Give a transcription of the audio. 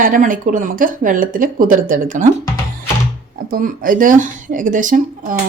അരമണിക്കൂർ നമുക്ക് വെള്ളത്തിൽ കുതിർത്തെടുക്കണം. അപ്പം ഇത് ഏകദേശം